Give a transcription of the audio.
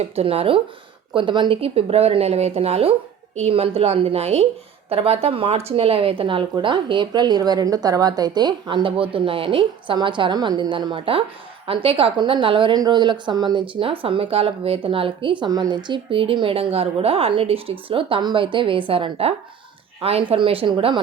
చెప్తున్నారు. కొంతమందికి ఫిబ్రవరి నెల వేతనాలు ఈ మంత్లో అందినాయి. తర్వాత మార్చి నెల వేతనాలు కూడా ఏప్రిల్ 22 తర్వాత అయితే అందబోతున్నాయని సమాచారం అందిందనమాట. అంతేకాకుండా 42 రోజులకు సంబంధించిన సమ్మెకాలపు వేతనాలకి సంబంధించి పీడీ మేడం గారు కూడా అన్ని డిస్ట్రిక్ట్స్లో తంబ్ అయితే వేశారంట. ఆ ఇన్ఫర్మేషన్ కూడా.